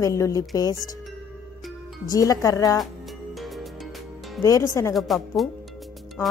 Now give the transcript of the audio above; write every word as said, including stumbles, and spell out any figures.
వెల్లుల్లి పేస్ట్, జీలకర్ర, వేరుశనగ పప్పు.